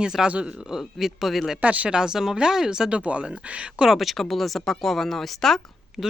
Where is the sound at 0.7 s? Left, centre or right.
Centre.